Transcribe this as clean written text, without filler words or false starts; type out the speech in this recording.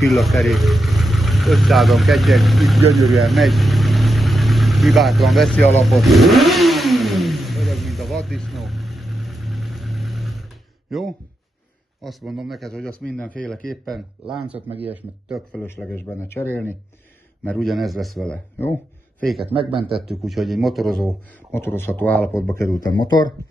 Csillagkerék 500-on ketyeg, itt gyönyörűen megy, hibátlan veszi a lapot, pörög, mint a vaddisznó. Jó? Azt mondom neked, hogy azt mindenféleképpen láncot meg ilyesmit tök fölösleges benne cserélni, mert ugyanez lesz vele. Jó? Féket megmentettük, úgyhogy egy motorozható állapotba került a motor.